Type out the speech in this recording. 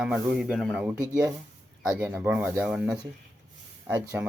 આમાં રૂહીબેન હમણાં ઉઠી ગયા છે. આજે એને ભણવા જવાનું નથી. આજ છે.